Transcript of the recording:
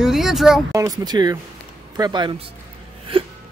Do the intro. Bonus material, prep items.